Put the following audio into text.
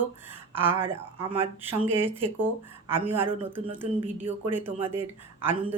আর আমার সঙ্গে থেকো, আমিও আরও নতুন নতুন ভিডিও করে তোমাদের আনন্দ।